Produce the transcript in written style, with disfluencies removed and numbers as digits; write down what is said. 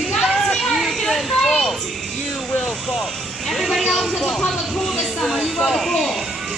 You got it, sweetheart. You're doing great. You will fall. Everybody else has a public pool this summer. You rode a bull.